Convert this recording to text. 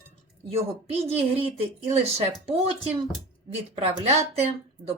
Його підігріти і лише потім відправляти до